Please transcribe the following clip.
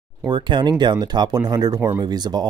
We're counting down the top 100 horror movies of all